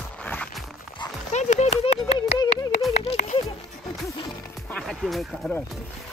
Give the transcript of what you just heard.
Беги, беги, беги, беги, беги, беги, беги, беги, беги. Какой вы хороший.